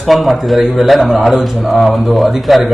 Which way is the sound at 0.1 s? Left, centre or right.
Centre.